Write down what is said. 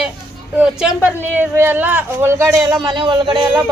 Chamber ನೀರು ಎಲ್ಲ ಒಳಗಡೆ ಎಲ್ಲ, ಮನೆ ಒಳಗಡೆ ಎಲ್ಲ.